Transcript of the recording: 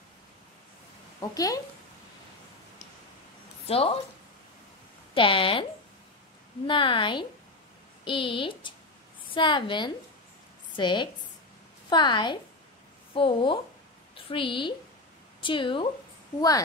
Okay. So 10, 9, 8, 7, 6, 5, 4, 3, 2, 1.